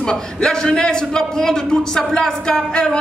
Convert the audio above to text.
La jeunesse doit prendre toute sa place car elle